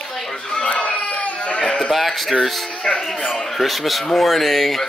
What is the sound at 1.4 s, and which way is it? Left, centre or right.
Speech, left.